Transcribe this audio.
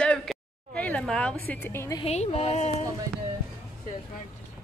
Leuk. Helemaal, we zitten in de hemel.